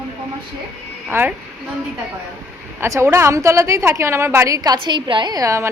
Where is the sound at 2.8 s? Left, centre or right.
Right.